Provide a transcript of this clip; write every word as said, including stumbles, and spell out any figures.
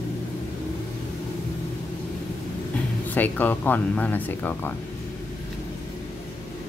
Cycle count, mana cycle count?